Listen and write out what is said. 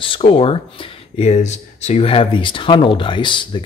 Score is, so you have these tunnel dice that